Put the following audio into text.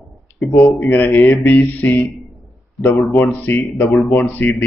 ഇപ്പോൾ ഇങ്ങനെ A B C double bond C double bond C D.